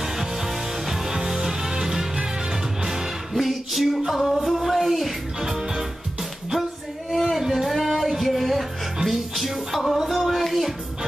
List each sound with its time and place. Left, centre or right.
0.8 s music: centre
3.3 s music: centre
4.6 s a sound: centre
5.4 s music: centre
7.1 s a sound: centre
7.3 s music: centre
7.8 s music: centre